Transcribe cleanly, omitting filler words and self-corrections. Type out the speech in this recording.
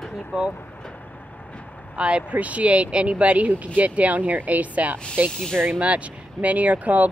People, I appreciate anybody who can get down here ASAP. Thank you very much. Many are called.